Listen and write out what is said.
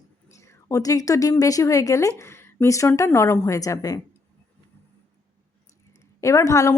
অতিরিক্ত ডিম বেশি হয়ে গেলে মিশ্রণটা নরম হয়ে যাবে। এবার ভালো